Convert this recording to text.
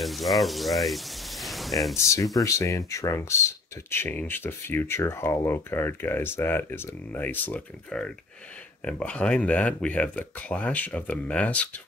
All right. And Super Saiyan Trunks to change the future holo card, guys. That is a nice looking card. And behind that, we have the Clash of the Masked.